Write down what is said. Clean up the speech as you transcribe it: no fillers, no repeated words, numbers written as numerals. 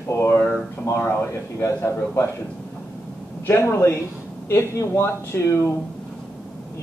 Or tomorrow if you guys have real questions. Generally, if you want to